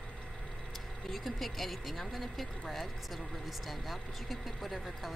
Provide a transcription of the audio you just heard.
But you can pick anything. I'm going to pick red because it'll really stand out, but you can pick whatever color.